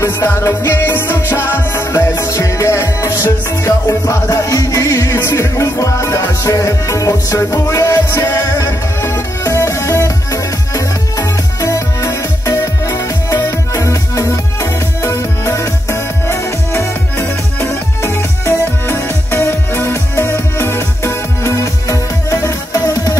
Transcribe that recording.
Stanął w miejscu czas. Bez ciebie wszystko upada i nic nie układa się. Potrzebuję cię.